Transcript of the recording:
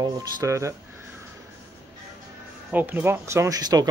I've stirred it. Open the box. I know she's still got.